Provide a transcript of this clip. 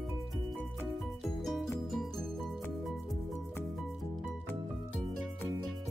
(no speech)